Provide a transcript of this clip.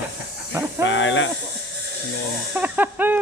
ตายแล้ว งง